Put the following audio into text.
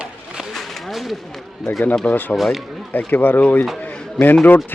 দেখেন আপনারা সবাই, একেবারে ওই মেন রোড।